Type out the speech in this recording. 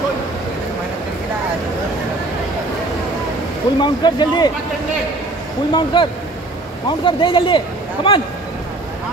Full mount कर जल्दी, full mount कर, माउंट कर दे जल्दी, कमान।